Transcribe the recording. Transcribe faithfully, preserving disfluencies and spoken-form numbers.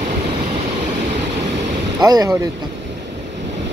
Ahí es ahorita.